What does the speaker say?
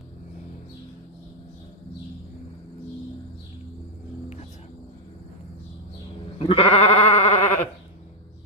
(no speech)